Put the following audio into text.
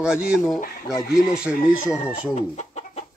Gallino, gallino cenizo rosón.